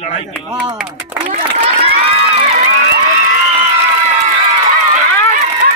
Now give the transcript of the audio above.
लड़ाई की।